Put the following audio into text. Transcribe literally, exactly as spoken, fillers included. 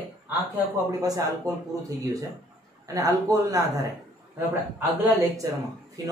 આખે આખું આપણી પાસે આલ્કોહોલ પૂરું થઈ ગયું છે અને આલ્કોહોલના આધારે હવે આપણે આગલા લેક્ચરમાં.